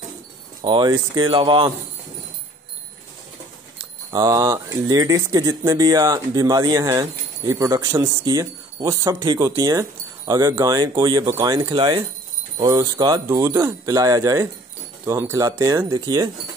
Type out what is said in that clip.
और इसके अलावा लेडीज़ के जितने भी बीमारियां हैं रिप्रोडक्शंस की, वो सब ठीक होती हैं अगर गाय को ये बकाइन खिलाए और उसका दूध पिलाया जाए। तो हम खिलाते हैं, देखिए।